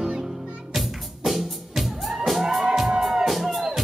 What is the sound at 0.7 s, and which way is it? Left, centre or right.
Music, centre.